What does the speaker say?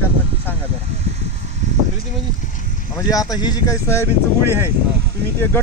करता ती सांगा जरा. खरेदी म्हणजे? म्हणजे आता ही जी काही सोयाबीनची गोळी आहे, तुम्ही ते गट.